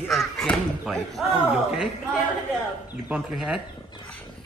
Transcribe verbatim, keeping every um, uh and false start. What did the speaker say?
A gang fight. Oh, you okay? You bump your head?